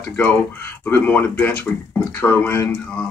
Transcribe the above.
To go a little bit more on the bench with Kerwin.